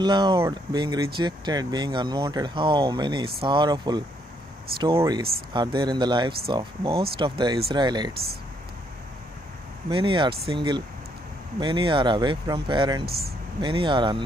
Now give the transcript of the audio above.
Unloved, being rejected, being unwanted. How many sorrowful stories are there in the lives of most of the Israelites? Many are single, many are away from parents, many are